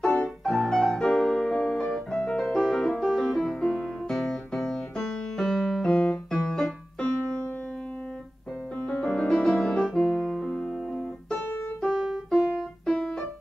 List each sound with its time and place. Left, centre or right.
0.4 s music: centre
8.8 s music: centre
10.1 s keyboard: centre
11.3 s keyboard: left
11.8 s piano: centre